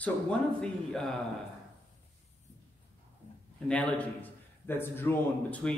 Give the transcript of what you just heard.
So one of the analogies that's drawn between